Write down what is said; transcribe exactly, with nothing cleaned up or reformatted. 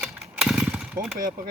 Pompa ya.